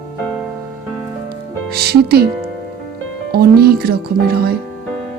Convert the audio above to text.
স্মৃতি অনেক রকমের হয়।